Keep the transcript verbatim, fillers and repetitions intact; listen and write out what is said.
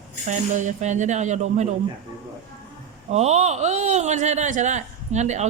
แฟนเลยแฟนจะได้เอายาดมให้ดม อ๋อเอองั้นใช้ได้ใช้ได้งั้นเดี๋ยวเอา